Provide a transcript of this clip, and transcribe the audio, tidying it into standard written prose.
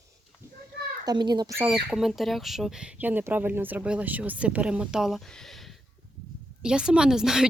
Там мені написали в коментарях, що я неправильно зробила, що ось це перемотала. Я сама не знаю.